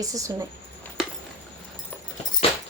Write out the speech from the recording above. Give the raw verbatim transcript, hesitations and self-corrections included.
Pieces ఉన్నాయి.